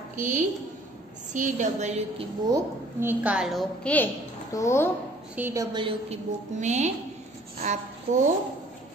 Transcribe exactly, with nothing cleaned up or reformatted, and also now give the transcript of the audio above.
की C W की book निकालो। ओके, तो सी डब्ल्यू की बुक में आपको।